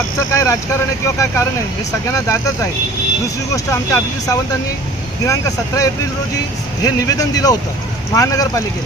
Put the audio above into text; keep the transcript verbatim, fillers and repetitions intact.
मागचं काय राजकारण आहे किंवा काय कारण आहे हे सगळ्यांना जातच आहे. दुसरी गोष्ट, आमच्या अभिजित सावंतांनी दिनांक सतरा एप्रिल रोजी हे निवेदन दिलं होतं महानगरपालिकेला.